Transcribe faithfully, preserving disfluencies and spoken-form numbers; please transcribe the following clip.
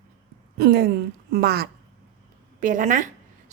หนึ่ง บาท เปลี่ยนแล้วนะ